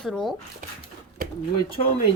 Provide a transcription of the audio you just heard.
으로. 왜 처음에.